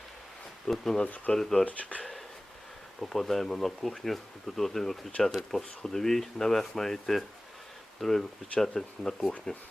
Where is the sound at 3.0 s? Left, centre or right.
Centre.